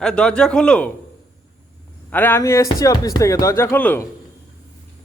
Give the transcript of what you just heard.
আরে দরজা খোলো। আরে আমি এসছি অফিস থেকে, দরজা খোলো।